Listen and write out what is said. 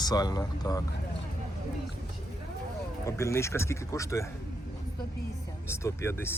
Сальна, так. Попільничка скільки коштує? 150. 150.